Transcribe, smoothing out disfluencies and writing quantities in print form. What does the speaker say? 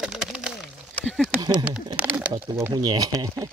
ประตูหูแหย่